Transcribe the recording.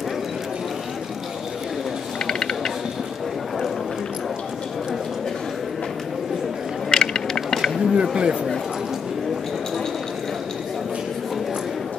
I'll give you a play, Frank.